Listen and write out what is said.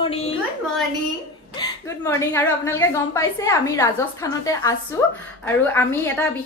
Good morning. Good morning. আৰু আপোনালোকে গম পাইছে, আমি ৰাজস্থানতে আছো আৰু আমি এটা।